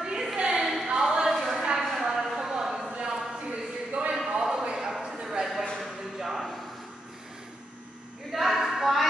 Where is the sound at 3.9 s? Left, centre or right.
Right.